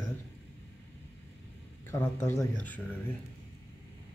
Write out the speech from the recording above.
Kanatları da gel şöyle bir.